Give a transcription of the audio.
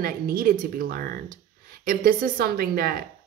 That needed to be learned, if this is something that